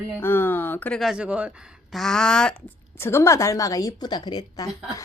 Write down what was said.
그래가지고 다 저것만 닮아가 이쁘다 그랬다.